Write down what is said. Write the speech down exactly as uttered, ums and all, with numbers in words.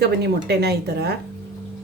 ಬನ್ನಿ ಮೊಟ್ಟೆನ ಈ ಥರ.